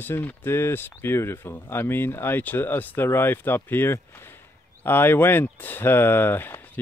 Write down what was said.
Isn't this beautiful? I mean, I just arrived up here. I went the